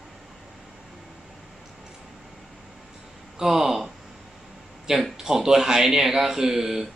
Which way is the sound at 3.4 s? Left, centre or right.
Centre.